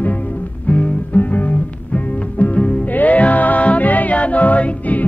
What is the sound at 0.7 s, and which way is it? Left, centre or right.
Music, left.